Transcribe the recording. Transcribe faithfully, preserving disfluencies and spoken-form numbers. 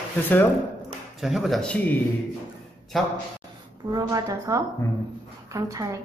됐어요? 자, 해보자. 시작. 물어봐줘서 음. 경찰에게.